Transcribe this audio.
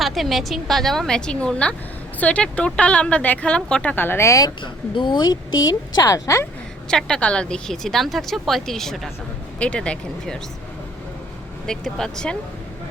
সাথে ম্যাচিং পাজামা, ম্যাচিং ওড়না। সো এটা টোটাল আমরা দেখালাম কটা কালার? 1, 2, 3, 4, হ্যাঁ, চারটা কালার দেখিয়েছি। দাম থাকছে 3500 টাকা। এটা দেখেন ভিউয়ার্স, দেখতে পাচ্ছেন।